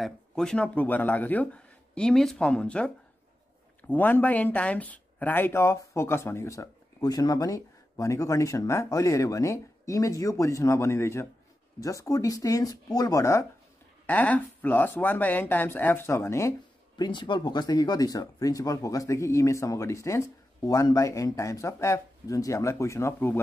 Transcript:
क्वेसनमा प्रुभ गर्न लागेको थियो, इमेज फर्म हुन्छ 1 by n times right of focus भनेको छ। क्वेसनमा पनि भनेको कन्डिसनमा अहिले हेऱ्यो भने इमेज यो पोजिसनमा बनिँदैछ, जसको distance पोलबाट F plus 1 by n times F छ भने प्रिन्सिपल फोकसदेखि कति छ? Principal फोकसदेखि इमेजसम्मको distance 1 by n times of F, जुन चाहिँ हामीलाई क्वेसनमा प्रुभ।